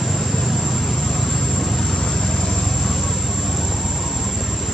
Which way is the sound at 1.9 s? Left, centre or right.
Left.